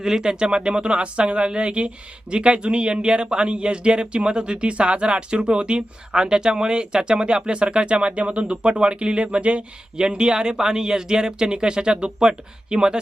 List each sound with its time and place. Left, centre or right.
0.0 s speech: centre